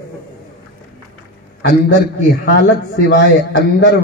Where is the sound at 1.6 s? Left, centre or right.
Left.